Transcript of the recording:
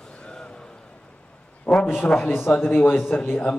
Rabbi shrah li sadri wa yassir li amri.